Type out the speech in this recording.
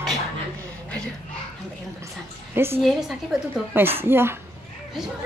Aduh, sampai yang terusan. Wis. Iya, wis akeh kok tutup. Wis, iya. Wis.